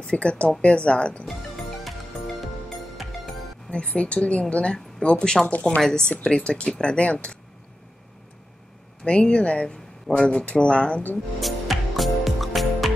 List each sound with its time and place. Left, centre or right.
0.0 s speech: left
1.2 s music: centre
3.7 s speech: left
5.5 s a woman's voice: left
5.8 s speech: centre
9.0 s speech: centre
11.4 s music: centre